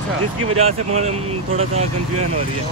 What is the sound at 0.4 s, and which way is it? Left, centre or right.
Speech, centre.